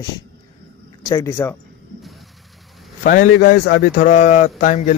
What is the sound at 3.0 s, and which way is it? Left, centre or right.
A man's voice, left.